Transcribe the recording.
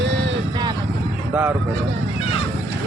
10 रुपयाला.